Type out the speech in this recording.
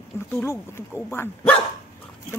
Natulog atong kauban.